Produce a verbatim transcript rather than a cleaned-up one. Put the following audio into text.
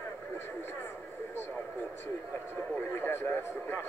Of course, was Southport too. Left to the body again there.